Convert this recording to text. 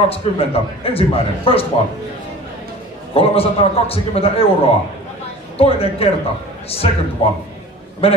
20. Ensimmäinen, first one. 320 euroa. Toinen kerta, second one. Menee.